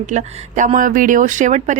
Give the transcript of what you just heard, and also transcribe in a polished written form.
म्हटलं, त्यामुळे व्हिडिओ शेवटपर्यंत.